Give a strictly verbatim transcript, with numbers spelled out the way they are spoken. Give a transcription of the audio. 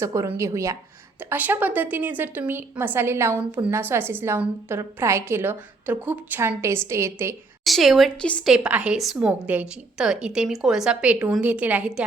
करून घेऊया. तर अशा पद्धतीने जर तुम्ही मसाले लावून पुन्हा सॉसेस लावून तर फ्राय केलं तर खूप छान टेस्ट येते. शेवटची स्टेप आहे स्मोक द्यायची. तर इथे मी कोळसा पेटवून घेतलेला आहे. त्या.